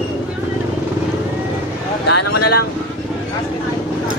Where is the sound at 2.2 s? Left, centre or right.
Left.